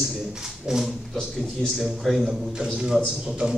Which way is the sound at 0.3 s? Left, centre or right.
Centre.